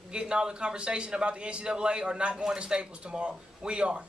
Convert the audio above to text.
Getting all the conversation about the NCAA are not going to Staples tomorrow. We are.